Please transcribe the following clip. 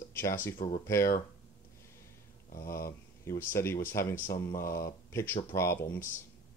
chassis for repair. He said he was having some picture problems.